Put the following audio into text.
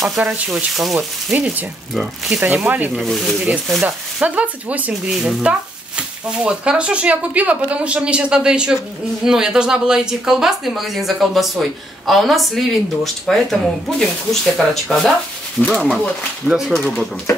Окорочочка, вот, видите? Да. Какие-то они маленькие, такие интересные, да. На 28 гривен, так? Вот. Хорошо, что я купила, потому что мне сейчас надо еще, ну, я должна была идти в колбасный магазин за колбасой, а у нас ливень, дождь, поэтому будем кушать окорочка, да? Да, мам, вот. Я схожу потом.